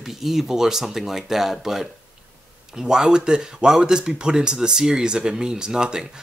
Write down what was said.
Be evil or something like that, but why would this be put into the series if it means nothing?